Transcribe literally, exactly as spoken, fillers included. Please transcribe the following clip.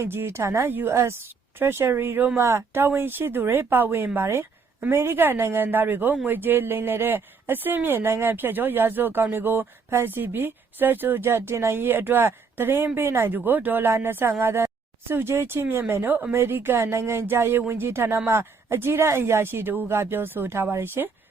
ကြီးဌာန U S Treasury တို့မှတာဝန်ရှိသူတွေပါဝင်ပါတယ်။အမေရိကန်နိုင်ငံသားတွေကိုငွေကြေးလိမ်လည်တဲ့အဆင့်မြင့်နိုင်ငံဖြတ်ကျော်ရာဇဝတ်ကောင်တွေကိုဖမ်းဆီးပြီးစွဲဆိုချက်တင်နိုင်ရေးအတွက်သတင်းပေးနိုင်သူကိုဒေါ်လာနှစ်ဆယ့်ငါးသန်းဆုကြေးချီးမြှင့်မယ်လို့အမေရိကန်နိုင်ငံခြားရေးဝန်ကြီးဌာနမှအကြီးတန်းအရာရှိတဦးကပြောဆိုထားပါတယ်ရှင်။